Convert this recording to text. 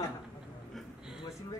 Wasim.